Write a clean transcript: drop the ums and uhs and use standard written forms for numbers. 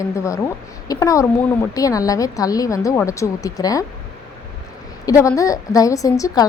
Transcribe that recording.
வெந்து வரும். இப்போ நான் ஒரு 3 முட்டையை நல்லாவே தள்ளி வந்து உடச்சி ஊற்றிக்கிறேன். இதை வந்து தயவு செஞ்சு.